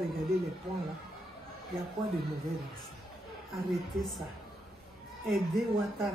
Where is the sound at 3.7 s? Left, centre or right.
Centre.